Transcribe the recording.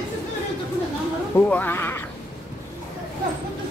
Уа!